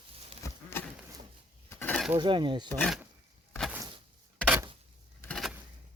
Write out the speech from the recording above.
Korzenie są.